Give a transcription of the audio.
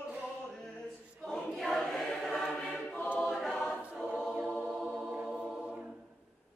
Con que alegran el corazón.